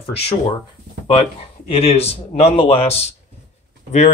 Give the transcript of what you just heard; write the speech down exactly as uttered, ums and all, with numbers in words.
For sure, but it is nonetheless very